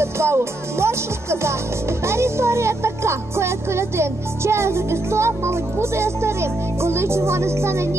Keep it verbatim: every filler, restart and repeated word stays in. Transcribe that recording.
Святкову. Можеш розказати? Тепер історія така, коля колядин. Через років сто, мабуть, буду я старим. Коли чого не стане ні.